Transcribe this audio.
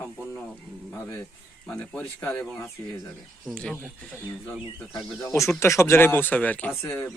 সম্পূর্ণভাবে মানে পরিষ্কার এবং হাসি হয়ে যাবে, রোগমুক্ত থাকবে। যেমন ওষুধটা সব জায়গায় পৌঁছাবে আর কি। আছে।